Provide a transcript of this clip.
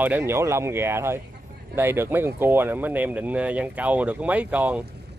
Để nhổ lông gà thôi. Đây được mấy con cua nè, mấy anh em định giăng câu được có mấy con.